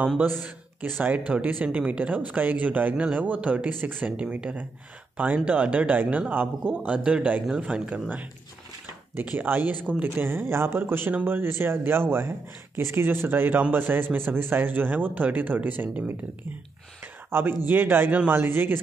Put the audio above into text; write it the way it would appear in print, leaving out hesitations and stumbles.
Rhombus की side 30 centimetre है, उसका एक जो डायगोनल है वो 36 सेंटीमीटर है। Find the other diagonal, आपको other diagonal find करना है। देखिए आइए इसको हम देखते हैं। यहाँ पर क्वेश्चन नंबर जैसे दिया हुआ है कि इसकी जो रॉम्बस है इसमें सभी साइड जो है वो 30-30 सेंटीमीटर की हैं। अब ये डायगोनल मान लीजिए कि।